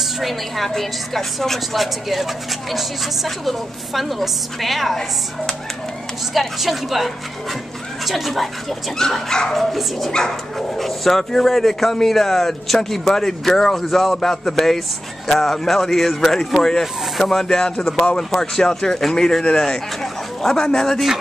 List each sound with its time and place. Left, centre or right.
0.0 s a woman's voice: centre
6.3 s speech: centre
8.9 s speech: centre
9.5 s speech: centre
17.5 s speech: centre